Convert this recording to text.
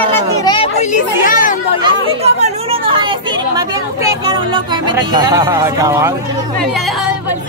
Retiré, muy lisiando. Así como Lulo nos va a decir, más bien ustedes quedaron locos en Cabal. Me había dejado de.